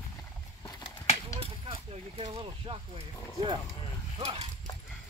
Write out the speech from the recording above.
Even with the cup, though, you get a little shockwave. Yeah.